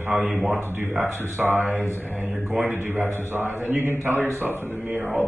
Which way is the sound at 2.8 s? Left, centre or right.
Right.